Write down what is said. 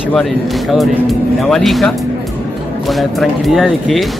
Llevar el pescador en la valija con la tranquilidad de que